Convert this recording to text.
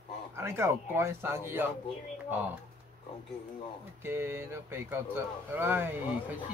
按呢较有乖三字哦。哦。OK，你八九十，来开始。